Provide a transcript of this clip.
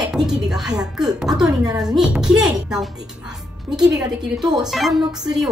ニキビが早く後にならずに綺麗に治っていきます。ニキビができると市販の薬を